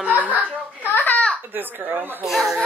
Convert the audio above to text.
This girl, hilarious.